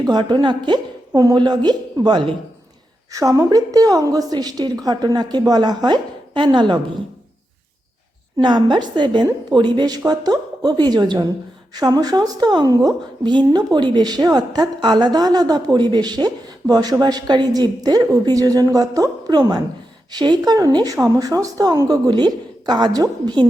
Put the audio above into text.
ঘটনাকে হোমোলগি বলে। সমবৃত্তীয় অঙ্গ সৃষ্টির ঘটনাকে বলা হয় অ্যানালগি। নাম্বার 7, পরিবেশগত অভিযোজন। সমসংস্থ অঙ্গ ভিন্ন পরিবেশে অর্থাৎ আলাদা আলাদা পরিবেশে বসবাসকারী জীবদের অভিযোজনগত প্রমাণ। সেই কারণে সমসংস্থ অঙ্গগুলির কাজও ভিন্ন।